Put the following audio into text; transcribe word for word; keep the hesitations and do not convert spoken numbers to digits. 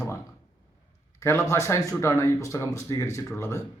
കേരള ഭാഷാ ഇൻസ്റ്റിറ്റ്യൂട്ടാണ് ഈ പുസ്തകം പ്രസിദ്ധീകരിച്ചിട്ടുള്ളത്.